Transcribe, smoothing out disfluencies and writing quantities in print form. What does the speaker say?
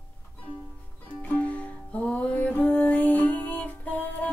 Or believe that.